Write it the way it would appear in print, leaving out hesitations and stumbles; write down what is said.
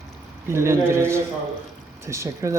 Dinlendirici. Eline emeğine sağlık. Teşekkür ederim.